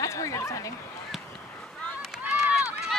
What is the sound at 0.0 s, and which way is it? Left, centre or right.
Speech, left.